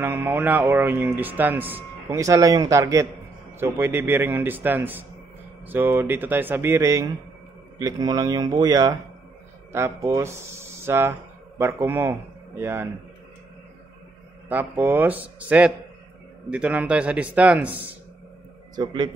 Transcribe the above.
Ng mauna or yung distance. Kung isa lang yung target, so pwede bearing and distance. So dito tayo sa bearing, click mo lang yung buya, tapos sa barko mo. Ayan. Tapos set. Dito naman tayo sa distance. So click.